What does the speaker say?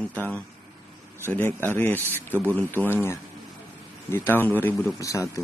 Tentang zodiak Aries keberuntungannya di tahun 2021.